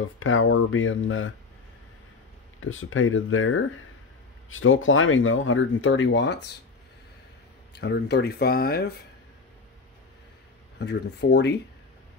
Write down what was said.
Of power being dissipated there. Still climbing though, 130 watts, 135, 140.